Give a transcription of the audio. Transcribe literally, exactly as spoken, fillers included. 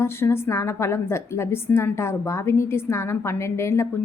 సంకర్షణ స్నాన ఫలం లభిస్తుందంటారు. బావి నీటి స్నానం పన్నెండేండ్ల పుణ్య.